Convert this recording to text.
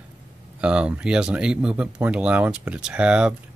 He has an 8 movement point allowance, but it's halved.